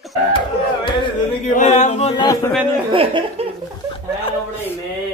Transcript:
ओए आप लास्ट मैनू। है अपने।